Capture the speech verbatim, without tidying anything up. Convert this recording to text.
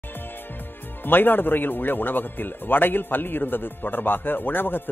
மயிலாடுதுறையில் உள்ள உணவகத்தில் வடையில் பல்லி இருந்தது தொடர்பாக உணவகத்து